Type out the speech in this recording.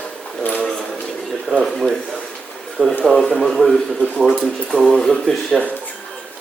Якраз ми скористалися можливістю такого тимчасового затишшя.